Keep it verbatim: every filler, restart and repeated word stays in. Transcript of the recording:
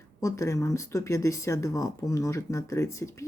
Отримаємо сто п'ятдесят два помножити на тридцять п'ять.